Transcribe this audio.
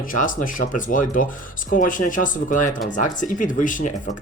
Одночасно, що призводить до скорочення часу виконання транзакцій і підвищення ефективності.